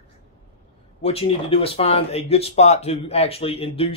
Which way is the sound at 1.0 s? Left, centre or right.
Left.